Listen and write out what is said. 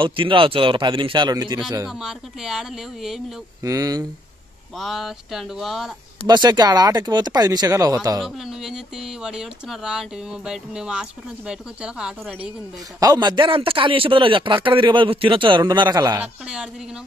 అవి తిని రావచ్చు కదా, 10 నిమిషాలు ఉండి తినేసి. మార్కెట్లో ఏడ లేవు, ఏమి లేవు. బస్ స్టాండ్ పోవాలా. బస్ ఎక్కి ఆడ ఆటోకి పోతే 10 నిమిషాలు పోతావు. లోపల నువ్వేం చెప్తే వాడు ఏడుస్తున్నాడు రా అంటే మేము హాస్పిటల్ నుంచి బయటకు వచ్చేలాగా ఆటో రెడీగా ఉంది బయట. అవు మధ్యాహ్నం అంతా ఖాళీ చేసే బదులు అక్కడక్కడ తిరిగే బదులు తినొచ్చు 2:30 కల్లా. అక్కడ ఏడ తిరిగినాం.